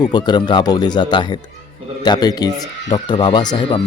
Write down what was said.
उपक्रम राबवले जात आहेत. त्यापैकीच डॉक्टर बाबासाहेब.